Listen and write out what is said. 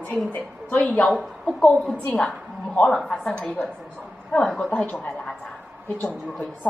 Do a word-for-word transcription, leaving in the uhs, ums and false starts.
清淨，所以有不垢不淨啊，唔可能發生喺呢個人身上，因為佢覺得佢仲係邋遢，佢仲要去修。